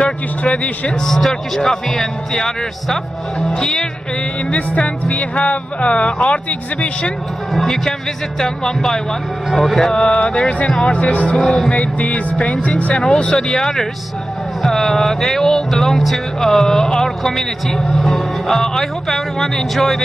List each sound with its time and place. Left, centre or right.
0.4 s speech: left
1.0 s speech: centre
4.5 s speech: left
7.5 s speech: centre
9.9 s a sound: left
10.8 s speech: left
11.3 s speech: centre
11.7 s speech: left
12.9 s speech: left